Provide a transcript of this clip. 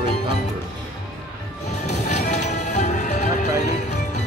300. Hi, Craigie.